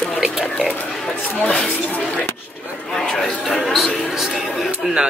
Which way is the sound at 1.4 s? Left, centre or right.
Left.